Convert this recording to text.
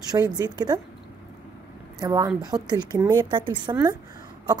شوية زيت كده. طبعا بحط الكمية بتاعت السمنة.